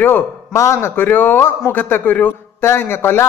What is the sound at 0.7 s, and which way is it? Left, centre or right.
A man's voice, left.